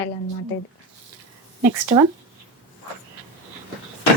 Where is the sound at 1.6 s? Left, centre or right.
Centre.